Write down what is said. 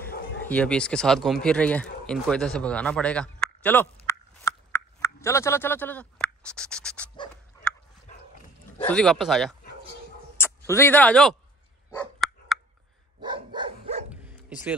ये अभी इसके साथ घूम फिर रही है, इनको इधर से भगाना पड़ेगा। चलो चलो चलो चलो चलो चलो। सूजी वापस आ जा, सूजी इधर आ जाओ। इसलिए।